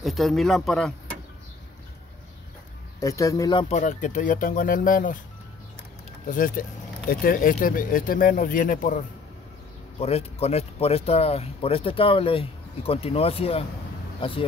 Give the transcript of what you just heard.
Esta es mi lámpara. Esta es mi lámpara que yo tengo en el menos. Entonces este menos viene por este cable y continúa hacia.